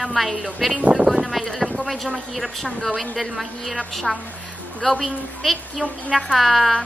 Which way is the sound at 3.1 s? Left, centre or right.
Centre.